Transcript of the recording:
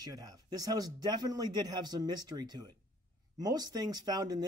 Should have. This house definitely did have some mystery to it. Most things found in